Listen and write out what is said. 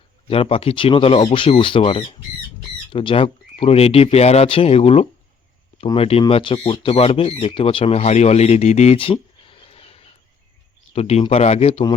যারা পাখি চেনো তাহলে অবশ্যই বুঝতে পারে। তো যাই হোক, পুরো রেডি পেয়ার আছে এগুলো, তোমরা ডিম বাচ্চা করতে পারবে। দেখতে পাচ্ছ আমি হাঁড়ি অলরেডি দিয়ে দিয়েছি। তো ডিম পাড়ার আগে তোমরা।